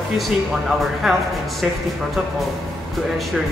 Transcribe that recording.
Focusing on our health and safety protocol to ensure.